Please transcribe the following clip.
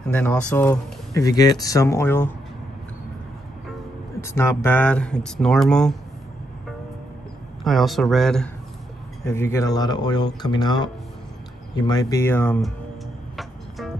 And then also, if you get some oil, it's not bad, it's normal. I also read if you get a lot of oil coming out, you might be